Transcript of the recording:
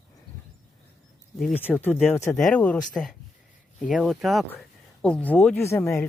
Дивіться, тут, де оце дерево росте, я отак обводю земельку.